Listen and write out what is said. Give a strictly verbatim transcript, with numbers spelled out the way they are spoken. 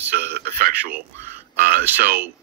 Uh, effectual. Uh, so.